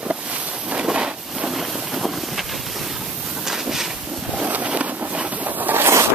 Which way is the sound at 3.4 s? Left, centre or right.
Centre.